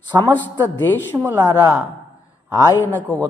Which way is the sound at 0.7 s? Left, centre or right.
Centre.